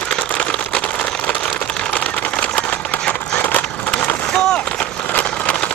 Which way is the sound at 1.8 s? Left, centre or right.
Left.